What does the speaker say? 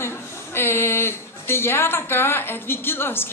Det er jer, der gør, at vi gider at skrive.